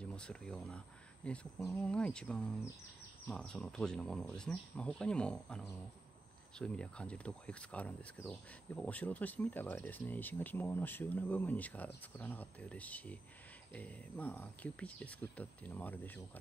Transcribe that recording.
じもするような、そこが一番、その当時のものをですね、他にもそういう意味では感じるところがいくつかあるんですけど、やっぱお城として見た場合ですね、石垣も主要な部分にしか作らなかったようですし、急ピッチで作ったっていうのもあるでしょうか。